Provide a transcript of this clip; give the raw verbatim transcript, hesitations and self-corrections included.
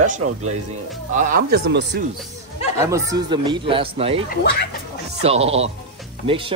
Professional glazing. I, I'm just a masseuse. I masseused the meat last night. What? So make sure.